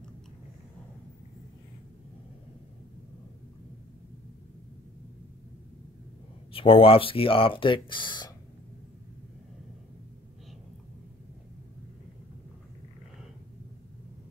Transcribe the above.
Swarovski Optics.